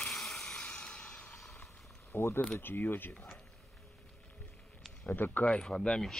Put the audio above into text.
Вот это чаечек. Это кайф, Адамич.